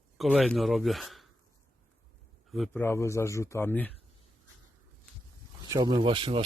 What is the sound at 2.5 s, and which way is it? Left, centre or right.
Speech, centre.